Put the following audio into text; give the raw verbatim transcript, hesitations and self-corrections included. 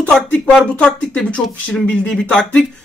Taktik var. Bu taktik de birçok kişinin bildiği bir taktik.